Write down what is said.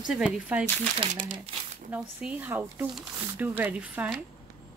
से वेरीफाई भी करना है। Now see how to do verify.